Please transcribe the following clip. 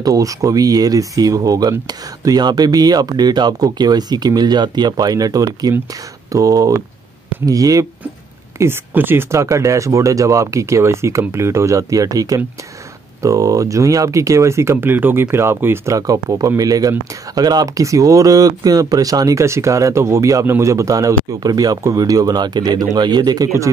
तो उसको भी ये रिसीव होगा। तो यहाँ पे भी अपडेट आपको KYC की मिल जाती है पाई नेटवर्क की। तो ये कुछ इस तरह का डैशबोर्ड है जब आपकी KYC complete हो जाती है, ठीक है। तो जो ही आपकी KYC complete होगी फिर आपको इस तरह का पॉपअप मिलेगा। अगर आप किसी और परेशानी का शिकार हैं तो वो भी आपने मुझे बताना है, उसके ऊपर भी आपको वीडियो बना के दे दूंगा। ये देखें कुछ।